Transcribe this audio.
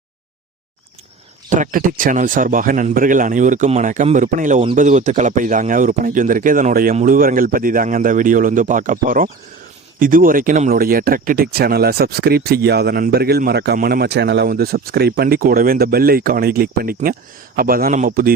Tractor Tech channel சார்பாக நண்பர்கள் அனைவருக்கும் வணக்கம். விற்பனையில் 9 கொத்து கலப்பை தாங்க விற்பனைக்கு வந்திருக்கு. இதனுடைய முழு விவரங்கள் பற்றி தாங்க அந்த வீடியோவில் வந்து பார்க்க போகிறோம். இது வரைக்கும் நம்மளுடைய டிராக்டர்டெக் சேனலை சப்ஸ்கிரைப் செய்யாத நண்பர்கள் மறக்காம நம்ம சேனலை வந்து சப்ஸ்கிரைப் பண்ணி கூடவே இந்த பெல் ஐக்கானை கிளிக் பண்ணிக்கங்க. அப்போ தான் நம்ம புதிய